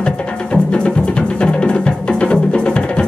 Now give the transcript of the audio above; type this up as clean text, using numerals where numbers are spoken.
(no speech)